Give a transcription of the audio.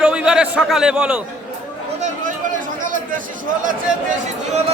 রবিবারের সকালে বলো। রবিবারে সকালে দেশি শোল আছে, দেশি জিওল।